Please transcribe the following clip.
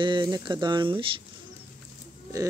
Ne kadarmış?